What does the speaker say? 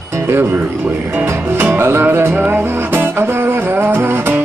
Everywhere. La da da da da da da.